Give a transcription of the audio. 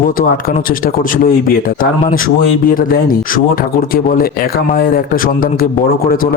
তো আটকানোর চেষ্টা করছিল এই বিয়েটা, তার মানে শুভ এই বিয়েটা দেয়নি। শুভ ঠাকুরকে বলে একা মায়ের একটা সন্তানকে বড় করে তোলা।